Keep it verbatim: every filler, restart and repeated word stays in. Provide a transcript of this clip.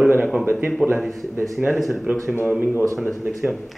Vuelven a competir por las vecinales el próximo domingo son la selección.